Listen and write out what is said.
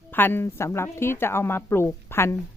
พันธุ์สำหรับที่จะเอามาปลูกพันธุ์